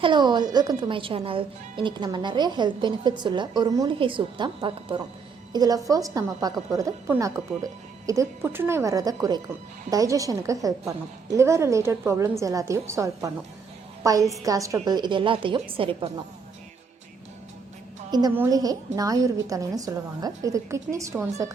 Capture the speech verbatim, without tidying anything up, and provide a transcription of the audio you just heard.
Hello all, welcome to my channel. இன்றைக்கி நம்ம நிறைய ஹெல்த் பெனிஃபிட்ஸ் உள்ள ஒரு மூலிகை சூப் தான் பார்க்க போகிறோம். இதில் ஃபர்ஸ்ட் நம்ம பார்க்க போகிறது புண்ணாக்கு பூடு. இது புற்றுநோய் வர்றதை குறைக்கும், டைஜஷனுக்கு ஹெல்ப் பண்ணும், liver related problems எல்லாத்தையும் சால்வ் பண்ணும், files, gas trouble இது எல்லாத்தையும் சரி பண்ணும். இந்த மூலிகை நாயுருவி தலைன்னு சொல்லுவாங்க. இது கிட்னி ஸ்டோன்ஸை.